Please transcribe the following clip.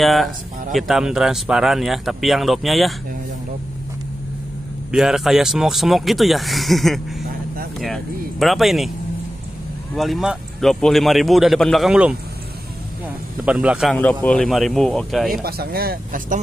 Ya, hitam transparan ya, tapi yang dopnya ya. Ya, yang dop. Biar kayak smoke-smoke gitu ya. Nah, ya. Berapa ini? 25. 25.000 udah depan belakang belum? Ya. Depan belakang 25.000. Oke. Ini pasangnya custom.